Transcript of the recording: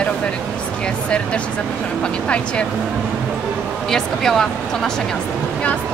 Rowery górskie, serdecznie zapraszamy. Pamiętajcie, Bielsko-Biała to nasze miasto. Miasto.